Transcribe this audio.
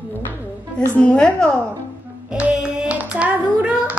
Es nuevo. Está duro.